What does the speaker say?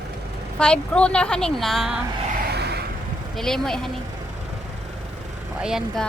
5 kroner haning na. Dili mo haning. O ayan.